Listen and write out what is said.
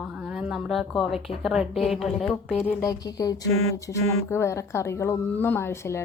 അങ്ങനെ നമ്മുടെ കോവയ്ക്കൊക്കെ റെഡി ആയിട്ടുണ്ട്. ഉപ്പേരി ഉണ്ടാക്കി കഴിച്ചു എന്ന് വെച്ചിട്ട് നമുക്ക് വേറെ കറികളൊന്നും ആവശ്യമില്ല.